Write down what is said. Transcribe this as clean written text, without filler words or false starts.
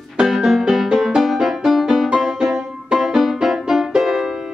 (no speech)